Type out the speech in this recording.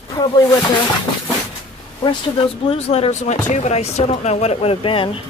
Probably what the rest of those blues letters went to, but I still don't know what it would have been.